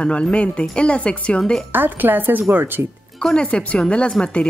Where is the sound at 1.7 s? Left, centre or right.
Right.